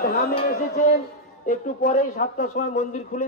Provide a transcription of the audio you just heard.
ধামে এসেছেন, একটু পরেই 7টার সময় মন্দির খুলে।